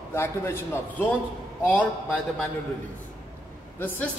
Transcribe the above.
the activation of zones or by the manual release. The system